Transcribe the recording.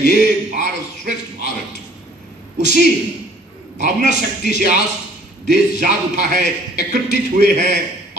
एक भारत श्रेष्ठ भारत, उसी भावना शक्ति से आज देश जाग उठा है, एकत्रित हुए हैं।